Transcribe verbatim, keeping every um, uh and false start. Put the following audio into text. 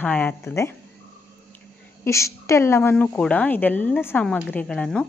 ಸಹಾಯ ಆಗ್ತದೆ. ಇಷ್ಟೆಲ್ಲವನ್ನು ಕೂಡ ಇದೆಲ್ಲ ಸಾಮಗ್ರಿಗಳನ್ನು.